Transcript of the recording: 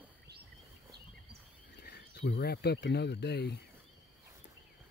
So we wrap up another day.